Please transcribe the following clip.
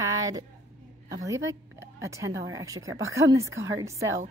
Had, I believe, like a $10 ExtraCare buck on this card. So